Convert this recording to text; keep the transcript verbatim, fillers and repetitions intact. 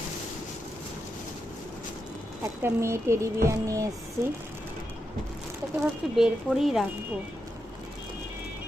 একটা মেয়ে teddy bear নিয়ে এসেছি, এটাকে ভাবছি বের করেই রাখবো।